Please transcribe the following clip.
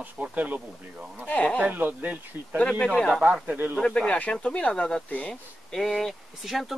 Sportello pubblico, uno sportello del cittadino da parte dello Stato. Dovrebbe creare 100.000 data a te e questi 100.000.